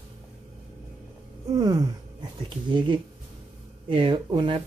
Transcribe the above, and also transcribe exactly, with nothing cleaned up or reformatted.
Mm, hasta que llegue eh, una.